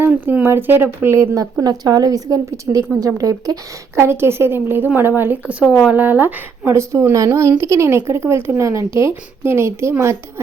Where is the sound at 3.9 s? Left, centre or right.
Right.